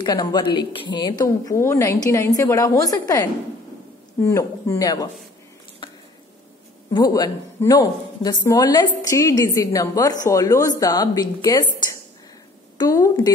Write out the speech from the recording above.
का नंबर लिखें तो वो 99 से बड़ा हो सकता है? No, never. Bhuvan, no, the smallest 3 digit number follows the biggest 2।